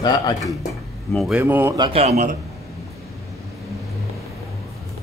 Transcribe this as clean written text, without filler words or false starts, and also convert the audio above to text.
Está aquí. Movemos la cámara.